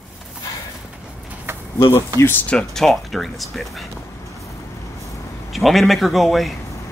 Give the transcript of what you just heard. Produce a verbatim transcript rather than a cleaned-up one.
Lilith used to talk during this bit. Do you want me to make her go away?